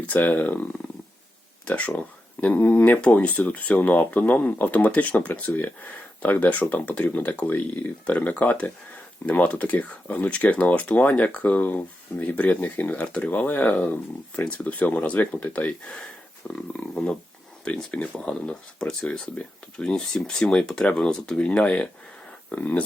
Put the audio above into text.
Це те, що не повністю тут все воно автоматично працює, так, де що там потрібно деколи і перемикати. Нема тут таких гнучких налаштувань, як в гібридних інверторів, але в принципі до всього можна звикнути, та й воно, в принципі, непогано працює собі. Тут всі мої потреби воно задовільняє. Не.